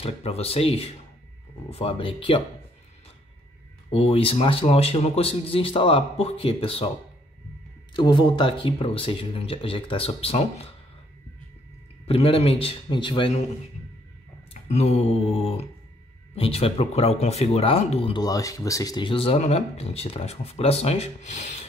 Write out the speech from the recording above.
Aqui para vocês, vou abrir aqui, ó. O Smart Launcher eu não consigo desinstalar. Por quê, pessoal? Eu vou voltar aqui para vocês verem onde é que está essa opção. Primeiramente, a gente vai procurar o configurar do launcher que você esteja usando, né? Pra gente entrar nas configurações.